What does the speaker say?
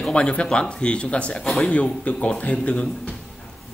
Có bao nhiêu phép toán thì chúng ta sẽ có bấy nhiêu tự cột thêm tương ứng.